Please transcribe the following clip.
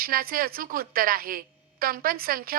प्रश्नाचे अचूक उत्तर आहे कंपन संख्या.